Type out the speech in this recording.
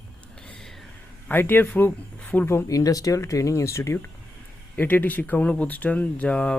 ITI full form Industrial Training Institute. এটি একটি শিক্ষামূলক প্রতিষ্ঠান যা